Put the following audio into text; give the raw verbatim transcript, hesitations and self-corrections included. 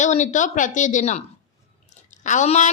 దేవునితో ప్రతిదినం. అవమాన.